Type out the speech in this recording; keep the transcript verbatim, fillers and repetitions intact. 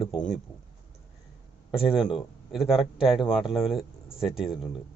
പൊങ്ങിപ്പോവും. പക്ഷേ ഇത് കണ്ടോ, ഇത് കറക്റ്റായിട്ട് water level set ചെയ്തിട്ടുണ്ട്.